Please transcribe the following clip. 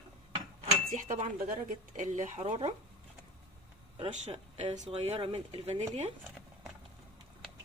هتسيح طبعا بدرجة الحرارة. رشة صغيرة من الفانيليا.